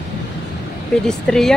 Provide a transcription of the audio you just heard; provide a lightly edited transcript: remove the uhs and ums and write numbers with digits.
Pedestrian.